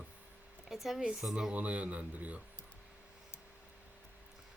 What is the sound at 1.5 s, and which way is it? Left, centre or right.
Speech, right.